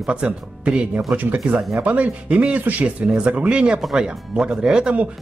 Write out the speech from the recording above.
По центру. Передняя, впрочем, как и задняя панель, имеет существенные закругления по краям. Благодаря этому